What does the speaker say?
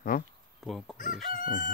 No? Błąków jeszcze.